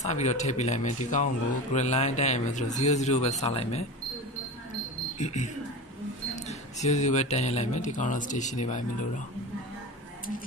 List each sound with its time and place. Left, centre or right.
0.0 s a man's voice: centre
5.2 s a man's voice: left
6.8 s a man's voice: left